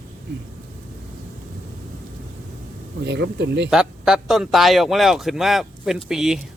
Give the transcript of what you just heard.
ออกจากลำต้นเลย ตัดต้นตายออกมาแล้วขึ้นมาเป็นปี